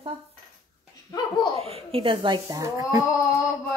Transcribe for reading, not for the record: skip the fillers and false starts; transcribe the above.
He does like that.